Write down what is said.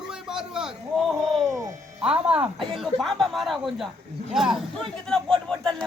மாறுவார். ஓஹோ. ஆமாம். ஐயா, இங்க பாம்பா மாறா கொஞ்சம். தூக்கிட்டுலாம் போட்டு போட்டு தள்ளி.